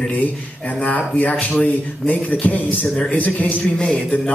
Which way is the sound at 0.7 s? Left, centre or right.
Left.